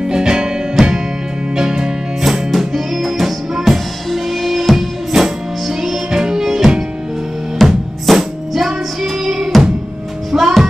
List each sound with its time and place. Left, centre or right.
0.0 s music: centre
0.8 s music: centre
1.6 s music: centre
2.5 s music: centre
7.6 s music: centre
10.3 s music: centre